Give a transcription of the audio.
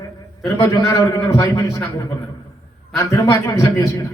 திரும்ப சொன்னார், அவருக்கு இன்னொரு 5 மினிட்ஸ் நான் கொடுக்கணும். நான் திரும்ப 5 நிமிஷம் பேசினேன்.